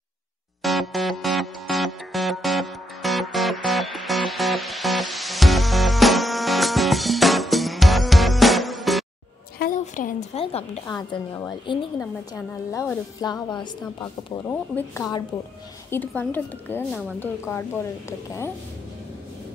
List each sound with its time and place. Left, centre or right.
0.6 s music: centre
9.6 s a sound: left; by 11.8 s centre
12.0 s a woman's voice: centre